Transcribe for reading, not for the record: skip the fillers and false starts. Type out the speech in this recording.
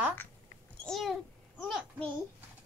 You nick me.